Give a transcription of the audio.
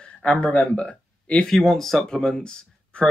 And remember, if you want supplements,